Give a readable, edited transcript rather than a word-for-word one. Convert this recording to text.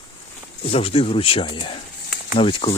Завжди виручає. Навіть коли